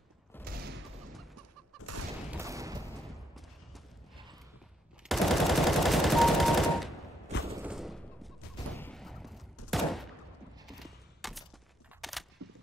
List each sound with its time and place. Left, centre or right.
0.5 s fusillade: right
1.9 s fusillade: right
2.3 s a sound: centre
2.9 s a sound: centre
5.0 s machine gun: centre
7.6 s fusillade: centre
8.7 s gunshot: centre
9.7 s fusillade: centre
10.7 s a sound: centre